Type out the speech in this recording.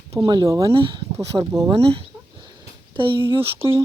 Помальоване, пофарбоване тею юшкою.